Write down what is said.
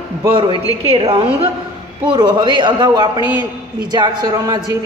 ભરો, એટલે કે રંગ પૂરો. હવે અગાઉ આપણે બીજા અક્ષરોમાં જે